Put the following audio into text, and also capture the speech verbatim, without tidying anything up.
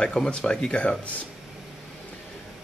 Komma zwei Gigahertz.